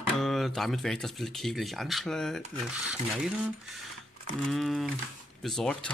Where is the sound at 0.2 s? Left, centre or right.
Centre.